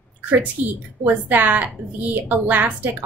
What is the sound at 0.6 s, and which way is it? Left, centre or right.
A woman's voice, right.